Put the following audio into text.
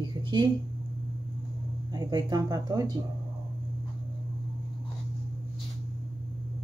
Fica aqui. Aí vai tampar todinho.